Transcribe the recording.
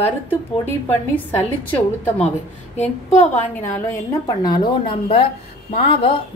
வறுத்து பொடி பண்ணி சலிச்ச உளுத்த மாவு எப்போ வாங்கினாலும் என்ன பண்ணாலும் நம்ம மாவை.